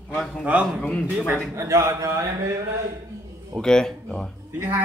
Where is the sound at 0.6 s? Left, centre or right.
Centre.